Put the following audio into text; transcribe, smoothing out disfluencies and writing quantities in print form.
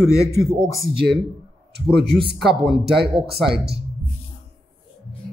React with oxygen to produce carbon dioxide.